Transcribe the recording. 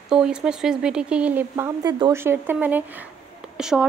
तो इसमें Swiss beauty के ये लिप बाम थे, दो शेड थे, मैंने शॉर्ट।